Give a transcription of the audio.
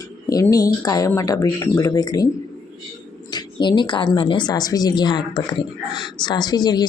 ಎಣ್ಣೆ ಕಾಯೋ ಮಟ್ಟ ಬಿಟ್ಟು ಬಿಡ್ಬೇಕು ರೀ. ಎಣ್ಣೆ ಕಾದ್ಮೇಲೆ ಸಾಸ್ವೆ ಜೀರಿಗೆ ಹಾಕ್ಬೇಕು ರೀ. ಸಾಸ್ವೆ ಜೀರಿಗೆ.